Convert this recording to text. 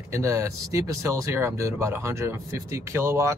In the steepest hills here, I'm doing about 150 kilowatts.